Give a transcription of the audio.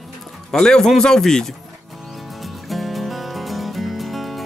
Valeu, vamos ao vídeo.